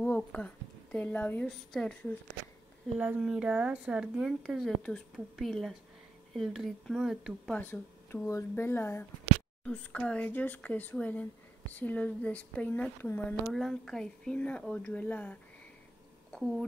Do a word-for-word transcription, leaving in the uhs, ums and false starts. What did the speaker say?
Boca, de labios tersos, las miradas ardientes de tus pupilas, el ritmo de tu paso, tu voz velada, tus cabellos que suelen, si los despeina tu mano blanca y fina hoyuelada.